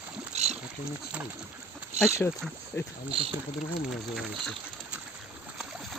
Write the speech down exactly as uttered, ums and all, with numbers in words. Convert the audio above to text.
Это не чайки. А что это? Это? Они как-то по-другому называются.